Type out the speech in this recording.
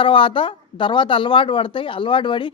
తర్వాత అలవాటు పడతాయి. అలవాటు పడి.